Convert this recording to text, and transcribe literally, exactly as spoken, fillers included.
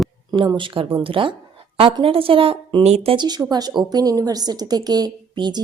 নমস্কার বন্ধুরা, আপনারা যারা নেতাজি সুভাষ ওপেন ইউনিভার্সিটি থেকে পিজি।